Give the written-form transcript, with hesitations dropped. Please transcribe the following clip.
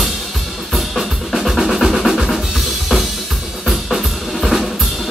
(no speech)